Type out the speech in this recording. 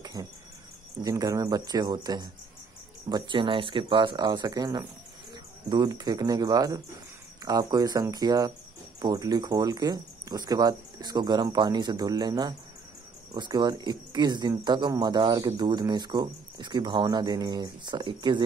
रखें। जिन घर में बच्चे होते हैं, बच्चे ना इसके पास आ सकें ना। दूध फेंकने के बाद आपको ये संखिया पोटली खोल के उसके बाद इसको गर्म पानी से धुल लेना। उसके बाद 21 दिन तक मदार के दूध में इसको इसकी भावना देनी है। 21 दिन।